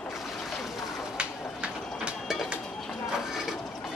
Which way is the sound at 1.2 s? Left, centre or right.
Right.